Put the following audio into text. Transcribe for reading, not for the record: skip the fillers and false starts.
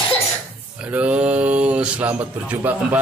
Halo, selamat berjumpa kembali.